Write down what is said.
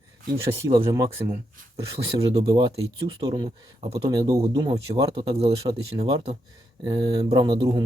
Інша сіла вже максимум. Прийшлося вже добивати і цю сторону, а потім я довго думав, чи варто так залишати, чи не варто. Брав на другому.